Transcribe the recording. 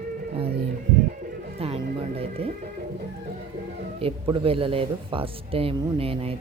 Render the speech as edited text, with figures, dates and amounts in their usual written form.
అది tank bund అయితే ఎప్పుడు వెళ్ళలేదు, ఫస్ట్ టైము నేనైతే.